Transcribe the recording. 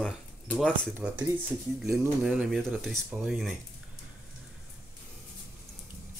2,20, 2,30 и длину, наверное, метра 3,5.